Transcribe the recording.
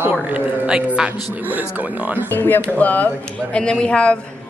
Horrid. Like, actually, what is going on? We have love, and then we have